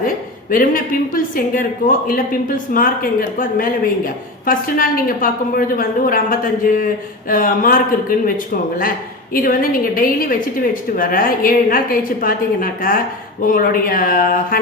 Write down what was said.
வெறுமனே பிம்பிள்ஸ் எங்கே இருக்கோ இல்லை பிம்பிள்ஸ் மார்க் எங்கே இருக்கோ அது மேலே வைங்க. ஃபஸ்ட்டு நாள் நீங்கள் பார்க்கும்பொழுது வந்து ஒரு 55 மார்க் இருக்குன்னு வச்சுக்கோங்களேன். இது வந்து நீங்கள் டெய்லி வச்சுட்டு வச்சுட்டு வர 7 நாள் கழித்து பார்த்தீங்கன்னாக்கா உங்களுடைய